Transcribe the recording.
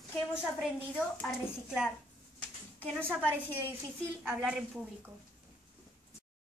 Que hemos aprendido a reciclar. Que nos ha parecido difícil hablar en público.